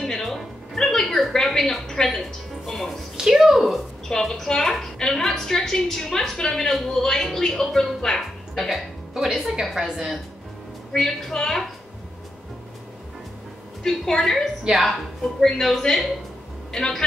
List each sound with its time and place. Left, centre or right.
0.0 s a sound: centre
3.2 s speech: centre
4.1 s a woman's voice: centre
10.9 s a woman's voice: centre
13.8 s a woman's voice: centre